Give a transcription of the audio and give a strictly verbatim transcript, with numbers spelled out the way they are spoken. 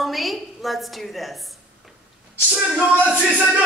Me, let's do this. Señoras y señores.